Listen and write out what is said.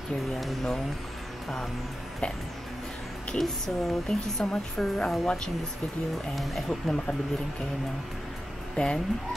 Material ng pen. Okay, so thank you so much for watching this video, and I hope na makabili rin kayo ng pen.